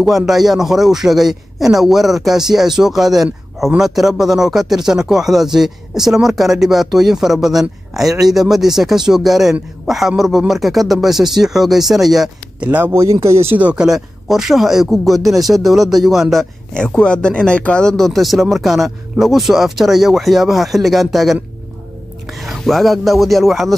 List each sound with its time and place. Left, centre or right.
0.3 s speech: centre
12.5 s speech: right
12.9 s speech: right
13.5 s speech: right
13.7 s speech: centre
16.7 s speech: centre
22.4 s speech: centre